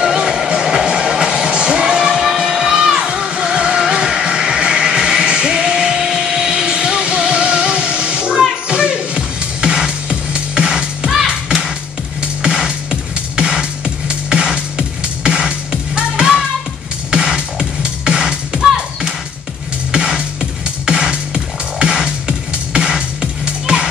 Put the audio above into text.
Change the world. Change the world.